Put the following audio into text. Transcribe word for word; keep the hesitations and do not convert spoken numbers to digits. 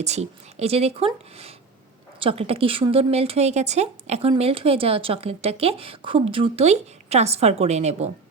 এই যে দেখুন, চকলেটটা কি সুন্দর মেল্ট হয়ে গেছে। এখন মেল্ট হয়ে যাওয়া চকলেটটাকে খুব দ্রুতই ট্রান্সফার করে নেব।